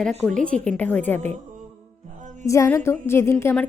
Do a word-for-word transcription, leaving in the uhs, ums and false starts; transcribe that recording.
করলেই চিকেনটা হয়ে যাবে। জানো তো, যেদিনকে আমার।